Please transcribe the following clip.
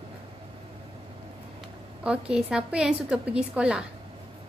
Okey, siapa yang suka pergi sekolah?